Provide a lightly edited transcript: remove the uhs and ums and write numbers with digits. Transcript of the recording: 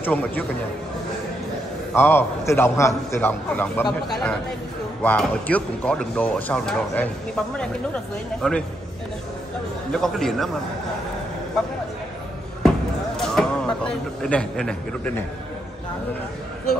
Chuông ở trước cả nhà. Ồ, tự động ha, tự động bấm hết. À. Và ở trước cũng có đường đồ, ở sau đường đồ đây. Mình bấm vào đây cái nút ở dưới này. Bấm đi. Nó có cái điện đó mà. Bấm vào đây. Đó, đây này, đây này, cái nút đây này.